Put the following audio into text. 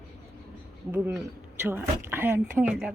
물을 저 하얀 통에다가.